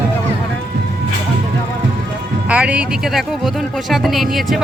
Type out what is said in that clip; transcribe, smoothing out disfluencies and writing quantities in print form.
আর এই দিকে দেখো বোধন প্রসাদ নিয়ে নিয়েছে।